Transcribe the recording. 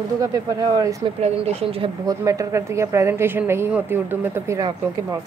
उर्दू का पेपर है और इसमें प्रेजेंटेशन जो है बहुत मैटर करती है। प्रेजेंटेशन नहीं होती उर्दू में तो फिर आप लोगों के मार्क्स।